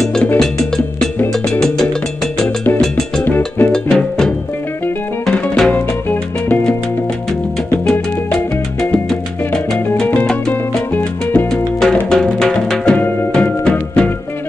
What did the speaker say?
(no speech)